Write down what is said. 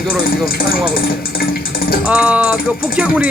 용도로 지금 사용하고 있어요. 아, 그 북제군이.